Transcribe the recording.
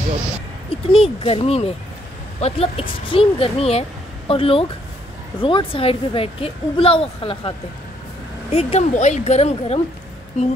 इतनी गर्मी में, मतलब एक्सट्रीम गर्मी है, और लोग रोड साइड पे बैठ के उबला हुआ खाना खाते हैं, एकदम बॉयल गरम गरम।